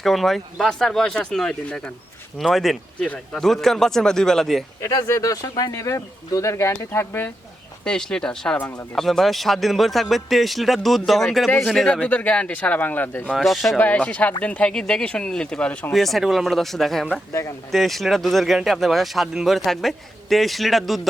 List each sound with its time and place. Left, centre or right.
0.0 s speech: centre
4.9 s speech: left
7.9 s speech: centre
12.0 s speech: centre
13.3 s speech: centre
13.7 s speech: centre
15.9 s speech: centre